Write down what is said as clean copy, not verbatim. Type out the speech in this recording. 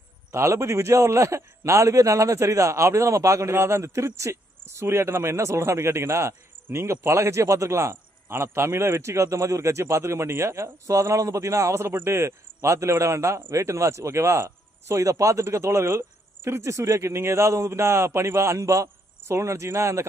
தளபதி விஜய் அவரில் 4 பேர் நல்லா இருந்தால் சரிதான் அப்படின்னு தான் நம்ம பார்க்க வேண்டியதுனால தான் இந்த திருச்சி சூர்யாட்ட நம்ம என்ன சொல்கிறோம் அப்படின்னு கேட்டிங்கன்னா, நீங்கள் பல கட்சியை பார்த்துருக்கலாம், ஆனால் தமிழை வெற்றி காத்த மாதிரி ஒரு கட்சியை பார்த்துருக்க மாட்டீங்க. ஸோ அதனால வந்து பார்த்தீங்கன்னா அவசரப்பட்டு வார்த்தையில விட வேண்டாம், wait and watch, ஓகேவா? ஸோ இதை பார்த்துட்டு இருக்க தோழர்கள், திருச்சி சூர்யாக்கு நீங்கள் ஏதாவது வந்து பார்த்தீங்கன்னா பணிவா அன்பா சொல்லணும்னு நினச்சிங்கன்னா இந்த